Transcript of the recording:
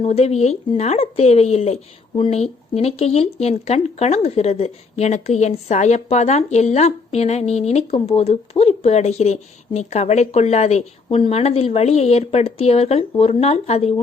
உதவியை நாடத் தேவையில்லை. உன்னை நினைக்கையில் என் கண் கலங்குகிறது. எனக்கு என் சாயப்பாதான் எல்லாம் என நீ நினைக்கும் போது பூரிப்பு அடைகிறேன். நீ கவலை கொள்ளாதே. உன் மனதில் வலியை ஏற்படுத்தியவர்கள் ஒரு நாள் அதை